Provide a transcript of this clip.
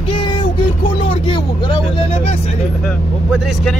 وكي كله رقيق راه ولا لاباس عليه. وبا دريس كان.